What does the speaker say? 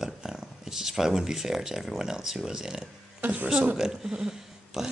But I don't know. It just probably wouldn't be fair to everyone else who was in it because we're so good. But.